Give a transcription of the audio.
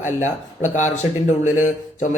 അല്ല, നമ്മളെ കാർ ഷെഡിന്റെ ഉള്ളിൽ.